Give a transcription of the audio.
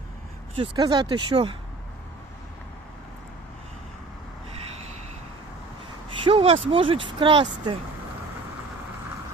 Хочу сказати, що у вас можуть вкрасти.